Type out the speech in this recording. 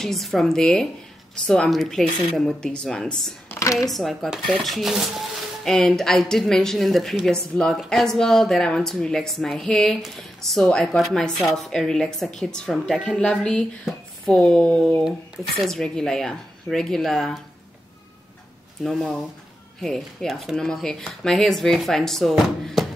From there, so I'm replacing them with these ones. Okay, so I got batteries, and I did mention in the previous vlog as well that I want to relax my hair, so I got myself a relaxer kit from Dark and Lovely for, it says regular, yeah, regular normal hair, yeah, for normal hair. My hair is very fine, so